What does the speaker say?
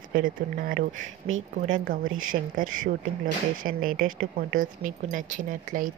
పెడుతున్నారు. మీకు కూడా Gauri Shankar shooting location latest photos మీకు నచ్చినట్లయితే.